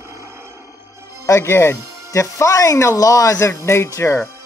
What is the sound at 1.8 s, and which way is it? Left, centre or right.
Music, right.